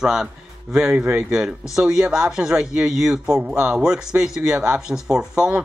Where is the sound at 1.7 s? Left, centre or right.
Centre.